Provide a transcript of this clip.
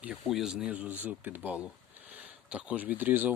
Яку я знизу з підвалу також відрізав.